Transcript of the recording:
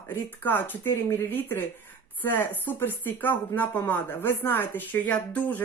Рідка 4 мл. Це суперстійка губна помада. Ви знаєте, що я дуже